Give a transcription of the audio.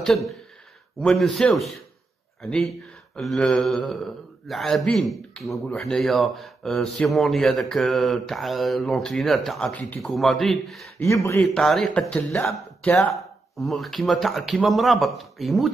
وما ننساوش يعني اللاعبين كيما نقولوا حنايا سيموني هذاك تاع l'entraîneur تاع أتليتيكو مدريد يبغي طريقه اللعب تاع كيما مرابط يموت.